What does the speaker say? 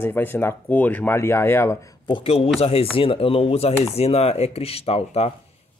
A gente vai ensinar cores, malear ela, porque eu uso a resina, eu não uso a resina é cristal, tá?